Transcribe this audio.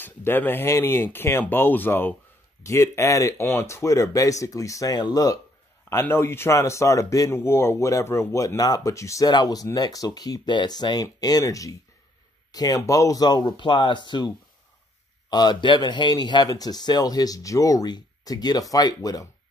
Devin Haney and Kambosos get at it on Twitter, basically saying, look, I know you're trying to start a bidding war or whatever and whatnot, but you said I was next, so keep that same energy. Kambosos replies to Devin Haney having to sell his jewelry to get a fight with him.